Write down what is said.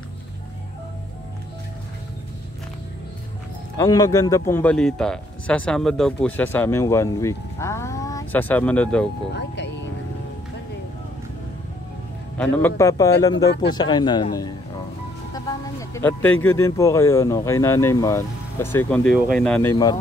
Ang maganda pong balita, sasama daw po siya sa amin one week. Ay, Sasama na daw po. Ay, kainan naman pala eh. Ano, magpapaalam daw po siya kay nanay. Oh. Taba na niya. At thank you din po kayo, ano, kay Nanay Mar. Kasi kung di ko kay Nanay Mar.